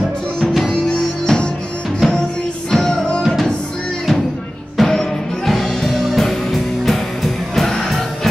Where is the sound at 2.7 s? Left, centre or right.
Centre.